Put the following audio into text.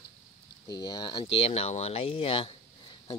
Thì anh chị em nào mà lấy anh.